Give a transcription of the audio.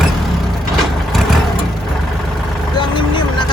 เครื่องนิ่มๆนะค